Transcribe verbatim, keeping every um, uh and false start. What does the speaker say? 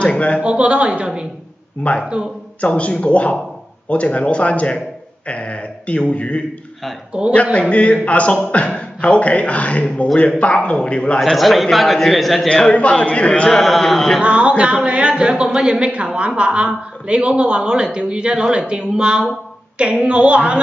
靜咧，我覺得可以再變，唔係，都就算嗰盒我淨係攞翻隻誒釣魚，係嗰個一定啲阿叔喺屋企，唉，冇嘢，百無聊賴，就砌翻個紙皮箱者，砌翻個紙皮箱喺度釣魚。嗱，我教你啊，仲有一個乜嘢 maker 玩法啊？你嗰個話攞嚟釣魚啫，攞嚟釣貓，勁好玩。